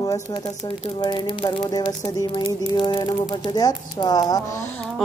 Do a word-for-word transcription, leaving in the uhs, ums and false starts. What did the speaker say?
भुवस्व तत्सवितुर्वरेण्यं भर्गो देवस्य धीमहि धियो यो नः प्रचोदयात् स्वाहा।